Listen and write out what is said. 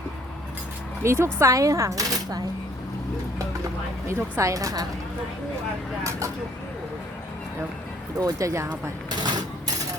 มีทุกไซส์ค่ะ มีทุกไซส์ มีทุกไซส์นะคะ เดี๋ยววิดีโอจะยาวไป